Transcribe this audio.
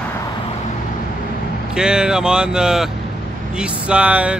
Okay, I'm on the east side.